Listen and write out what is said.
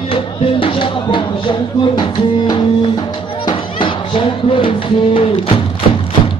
يقتل شعبه عشان كرسي، عشان كرسي.